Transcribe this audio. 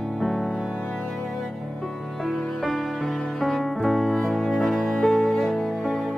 (no speech)